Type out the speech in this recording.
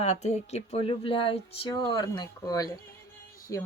Які полюбляють чорний колір.